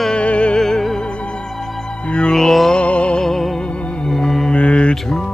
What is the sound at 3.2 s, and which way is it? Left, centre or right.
Music, centre.